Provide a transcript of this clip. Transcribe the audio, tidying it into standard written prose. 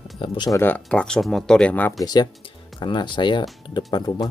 Barusan ada klakson motor ya, maaf guys ya, karena saya depan rumah.